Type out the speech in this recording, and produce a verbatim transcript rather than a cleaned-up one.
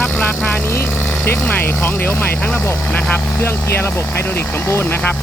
ครับราคานี้เช็คใหม่ของเหลวใหม่ทั้งระบบนะครับ เครื่องเกียร์ระบบไฮดรอลิกสมบูรณ์นะครับ